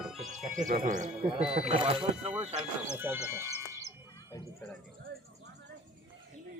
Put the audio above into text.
వర్షం వచ్చినా కూడా షెల్టర్. షెల్టర్ sir, బయట కూర్చోడానికి.